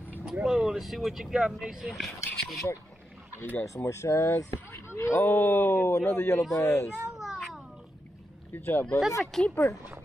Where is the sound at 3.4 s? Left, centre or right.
Left.